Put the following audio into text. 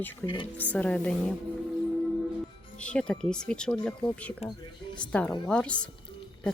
Всередині. Ще такий світшот для хлопчика. Star Wars.